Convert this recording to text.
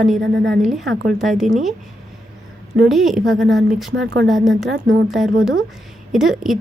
ನೀರನ್ನು ನಾನಿಲ್ಲಿ ಹಾಕ್ಕೊಳ್ತಾ ಇದ್ದೀನಿ. ನೋಡಿ, ಇವಾಗ ನಾನು ಮಿಕ್ಸ್ ಮಾಡ್ಕೊಂಡಾದ ನಂತರ ನೋಡ್ತಾ ಇರ್ಬೋದು, ಇದು.